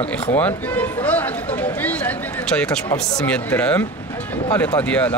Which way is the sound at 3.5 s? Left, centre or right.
Centre.